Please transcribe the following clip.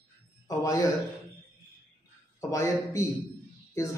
A wire P is